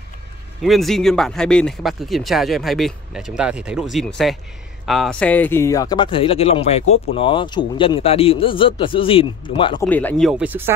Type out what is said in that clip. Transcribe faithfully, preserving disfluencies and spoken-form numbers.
Nguyên zin nguyên bản hai bên này, các bác cứ kiểm tra cho em hai bên để chúng ta thể thấy độ zin của xe. À, xe thì các bác thấy là cái lòng vè cốp của nó, chủ nhân người ta đi cũng rất rất là giữ gìn, đúng không ạ? Nó không để lại nhiều về sức sát.